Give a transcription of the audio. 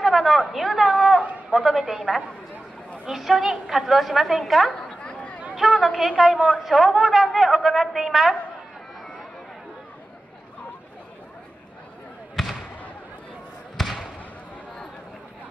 様の入団を求めています。一緒に活動しませんか？今日の警戒も消防団で行っています。